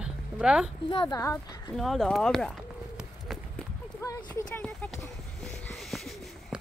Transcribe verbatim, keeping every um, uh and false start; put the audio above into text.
Dobra? No dobra. No dobra. Choć wolę ćwiczenia takie.